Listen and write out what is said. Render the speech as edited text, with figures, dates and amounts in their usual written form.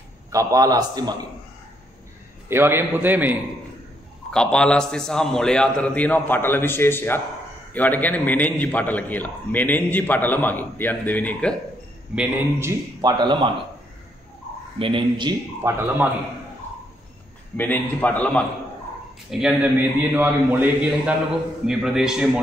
කපාල අස්ථි මගින්. ඒ වගේම පුතේ මේ කපාල අස්ථි සහ මොළය අතර තියෙනවා පටල විශේෂයක්. ඒවට කියන්නේ මෙනෙන්ජි පටල කියලා. මෙනෙන්ජි පටල මගින්. ලියන්න දෙවෙනි එක මෙනෙන්ජි පටල මගින්. මෙනෙන්ජි පටල මගින්. මෙනෙන්ජි පටල මගින්. ඒ කියන්නේ දැන් මේ තියෙන ඔයාගේ මොළය කියලා හිතන්නකෝ. මේ ප්‍රදේශයේ.